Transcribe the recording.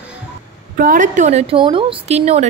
ப்ராடக்டோட டோனும் ஸ்கின்னோட.